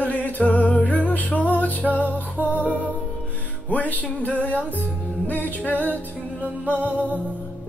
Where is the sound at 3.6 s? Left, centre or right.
Left.